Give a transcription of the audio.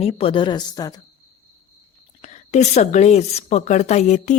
पदर असतात. ते सगळेच पकडता येतील.